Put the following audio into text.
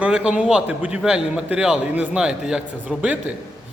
Прорекламувати будівельні матеріали і не знаєте, як це зробити?